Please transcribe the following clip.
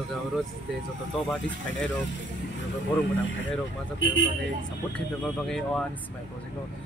Oro je joto top artist phainai rok, borok gwnang phainai rok, manjak phaima bagwi, support khai phaima bagwi o Ani Swmai project no.